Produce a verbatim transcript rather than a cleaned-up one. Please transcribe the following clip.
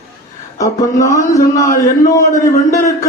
அப்பந்தான் சொன்னார், என்னோடு நீ வென்றிருக்க.